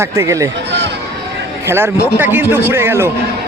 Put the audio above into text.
থাকতে গেলে খেলার মোড়টা কিন্তু ঘুরে গেল।